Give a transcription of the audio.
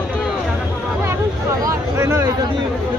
না, এটা দিয়ে।